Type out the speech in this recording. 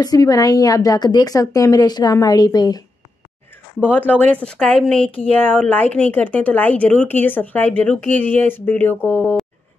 भी बनाई है, आप जाकर देख सकते हैं मेरे इंस्टाग्राम आईडी पे। बहुत लोगों ने सब्सक्राइब नहीं किया और लाइक नहीं करते हैं, तो लाइक ज़रूर कीजिए, सब्सक्राइब ज़रूर कीजिए इस वीडियो को।